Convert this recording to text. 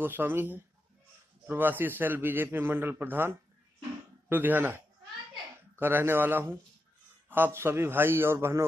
गोस्वामी है, प्रवासी cell BJP मंडल प्रधान लुधियाना का रहने वाला हूं। आप सभी भाई और बहनों।